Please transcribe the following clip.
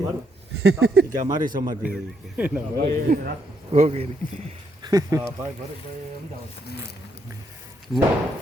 કે આ મારી સમાધિ હોય કે. ઓકે. ભાઈ ભરતભાઈ અમદાવાદ.